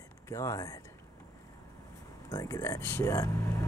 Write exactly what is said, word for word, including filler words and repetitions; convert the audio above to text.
God. Look at that shit.